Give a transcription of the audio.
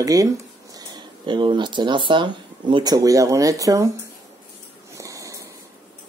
Aquí pego unas tenazas, mucho cuidado con esto.